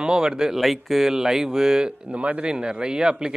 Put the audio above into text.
வருது, like, live, இந்த மாதிரி நிறைய அப்ளிகேஷன்.